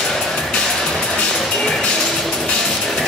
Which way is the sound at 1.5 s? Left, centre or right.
Centre.